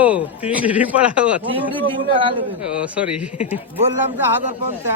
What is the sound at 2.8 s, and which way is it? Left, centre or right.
Speech, centre.